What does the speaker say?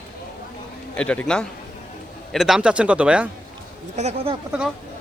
এটা ঠিক না? এটা দাম চাচ্ছেন কত ভাইয়া?